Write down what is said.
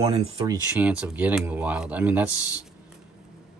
1 in 3 chance of getting the wild. I mean, that's...